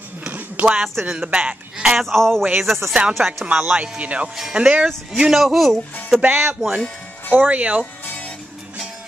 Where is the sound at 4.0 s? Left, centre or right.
Right.